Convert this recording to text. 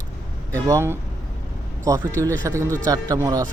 এবং কফি টেবিলের সাথে কিন্তু চারটা মোড়া আছে।